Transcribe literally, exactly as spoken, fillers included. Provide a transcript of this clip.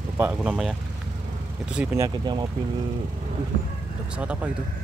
Lupa aku namanya. Itu sih penyakitnya mobil. Uh, ada pesawat apa itu?